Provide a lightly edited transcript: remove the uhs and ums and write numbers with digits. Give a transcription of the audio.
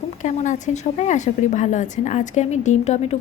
কেমন আছেন সবাই? আশা করি ভালো আছেন। আজকে আমি ডিম টমেটো।